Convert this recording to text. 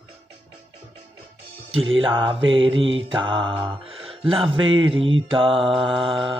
Digli la verità, la verità.